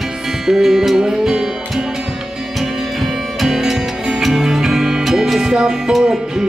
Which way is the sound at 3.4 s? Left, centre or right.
Centre.